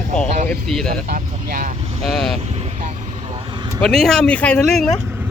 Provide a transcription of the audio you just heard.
ของ FC เลยนะ ตามสัญญา เออ วันนี้ห้ามมีใครทะลึ่งนะ